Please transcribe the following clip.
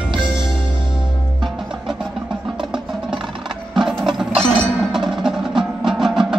(no speech)